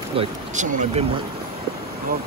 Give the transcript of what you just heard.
Like someone I've been with.